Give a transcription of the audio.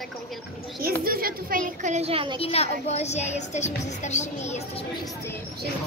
Taką wielką drużyną. Jest dużo tu fajnych koleżanek. I na obozie jesteśmy ze starszymi i jesteśmy wszyscy.